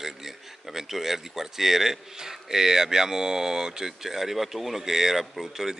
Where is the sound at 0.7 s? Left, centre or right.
Centre.